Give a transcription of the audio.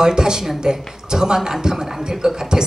타시는데 저만 안 타면 안 될 것 같아서.